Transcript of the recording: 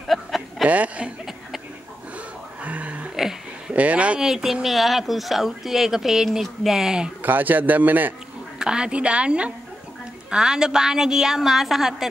ඈ? එහෙනම් දැන් ඉතින් මේ ඇහැකුත් සවුත්තු ඒක පේන්නෙත් නෑ. කාචයක් දැම්මේ නෑ. කාචි දාන්න ආඳ පාන ගියා මාස 4.